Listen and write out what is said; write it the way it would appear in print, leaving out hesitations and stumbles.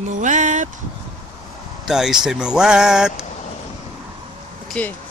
Moab. Daar is de Moab. Oké.